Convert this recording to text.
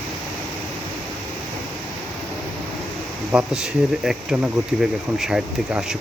বাতাসের একটানা গতিবেগ এখন 60 থেকে 80।